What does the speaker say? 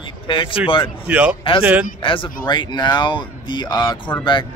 Picks, but yep, as of right now, the quarterback